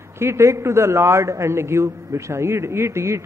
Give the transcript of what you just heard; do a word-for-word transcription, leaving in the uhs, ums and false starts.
He take to the Lord and give bhiksha. Eat, eat, eat.